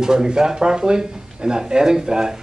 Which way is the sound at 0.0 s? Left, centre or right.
Centre.